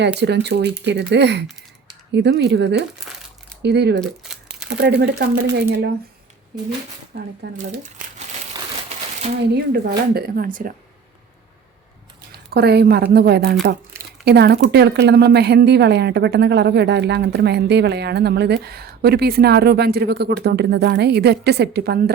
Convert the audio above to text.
അയച്ചിടും, ചോദിക്കരുത്. ഇതും 20, ഇത് 20. അപ്പോൾ റെഡിമെയ്ഡ് കമ്മലും കഴിഞ്ഞല്ലോ. ഇനി കാണിക്കാനുള്ളത്, ഇനിയുണ്ട്, വളമുണ്ട്, ഞാൻ കാണിച്ചു തരാം. കുറേ മറന്നു പോയതാണ് കേട്ടോ. ഇതാണ് കുട്ടികൾക്കുള്ള നമ്മൾ മെഹന്തി വളയാണ് കേട്ടോ. പെട്ടെന്ന് കളർ ഫേഡാവില്ല, അങ്ങനത്തെ ഒരു മെഹന്തി വളയാണ്. നമ്മളിത് ഒരു പീസിന് 6 രൂപ 5 രൂപ ഒക്കെ കൊടുത്തുകൊണ്ടിരുന്നതാണ്. ഇത് ഒറ്റ സെറ്റ്.